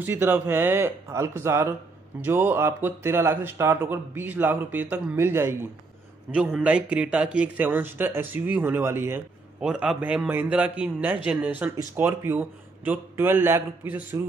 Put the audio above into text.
दूसरी तरफ है अल्कज़ार, जो आपको 13 लाख से स्टार्ट होकर 20 लाख रुपए तक मिल जाएगी, जो हुंडई क्रेटा की एक 7 सीटर SUV होने वाली है। और अब है महिंद्रा की नेक्स्ट जनरेशन स्कॉर्पियो, जो 12 लाख रुपए से शुरू।